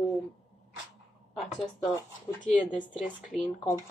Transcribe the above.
Această cutie de Stress Clean.